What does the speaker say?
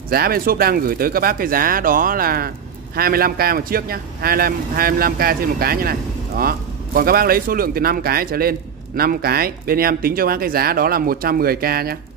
Giá bên shop đang gửi tới các bác cái giá đó là 25k một chiếc nhá, 25k trên một cái như này. Đó. Còn các bác lấy số lượng từ 5 cái trở lên, 5 cái bên em tính cho bác cái giá đó là 110k nhá.